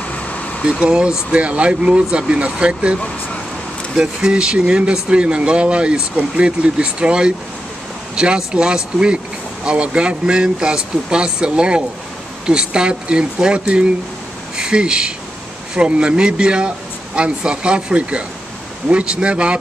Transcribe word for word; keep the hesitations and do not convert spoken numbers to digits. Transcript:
Because their livelihoods have been affected. The fishing industry in Angola is completely destroyed. Just last week, our government has to pass a law to start importing fish from Namibia and South Africa, which never happened.